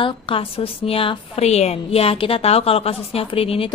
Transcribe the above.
Kasusnya Freen. Ya, kita tahu kalau kasusnya Freen ini tuh